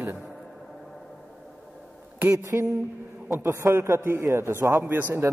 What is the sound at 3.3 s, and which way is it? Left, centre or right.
A man's voice, right.